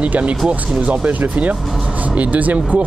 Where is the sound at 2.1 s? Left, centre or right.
Right.